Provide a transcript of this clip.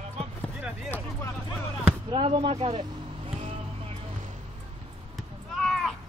Μπράβο, Μάκαρε.